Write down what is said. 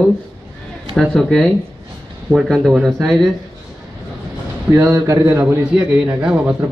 That's okay. Welcome to Buenos Aires. Cuidado del carrito de la policía que viene acá, va a pasar.